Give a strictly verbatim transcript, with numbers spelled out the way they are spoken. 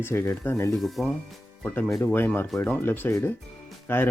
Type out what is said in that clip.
Side எடுத்தால் Nellikuppam, Kottamedu, OMR போயிடும். Left side காயர.